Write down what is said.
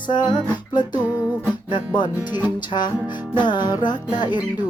สาประตู นักบอลทีมช้าง น่ารักน่าเอ็นดู